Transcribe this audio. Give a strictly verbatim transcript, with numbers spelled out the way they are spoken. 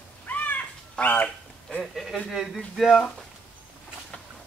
আর এই যে এই দিক দিয়া।